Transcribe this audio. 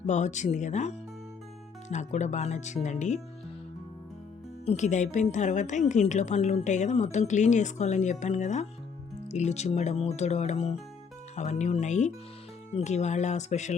బాగా వచ్చింది కదా, నాకు కూడా బాగా నచ్చిందండి. ఇంక ఇది అయిపోయిన తర్వాత ఇంక ఇంట్లో పనులు ఉంటాయి కదా, మొత్తం క్లీన్ చేసుకోవాలని చెప్పాను కదా. ఇల్లు చిమ్మడము, తుడవడము అవన్నీ ఉన్నాయి. ఇంక ఇవాళ స్పెషల్.